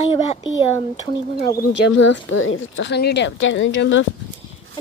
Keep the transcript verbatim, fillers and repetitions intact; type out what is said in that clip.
About the um twenty-one, I wouldn't jump off, but if it's a hundred, I would definitely jump off.